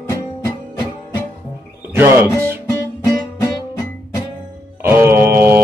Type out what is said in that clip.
Drugs. Oh.